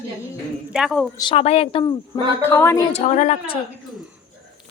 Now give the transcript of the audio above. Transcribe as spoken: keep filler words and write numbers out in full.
দেখো সবাই একদম মানে খাওয়া নিয়ে ঝগড়া লাগছে।